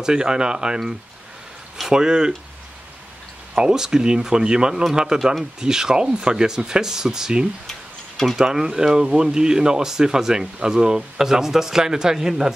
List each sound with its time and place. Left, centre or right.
0.0 s speech: centre
1.9 s speech: centre
3.6 s speech: centre
8.4 s speech: centre